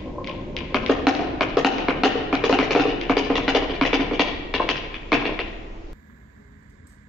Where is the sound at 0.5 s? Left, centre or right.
Centre.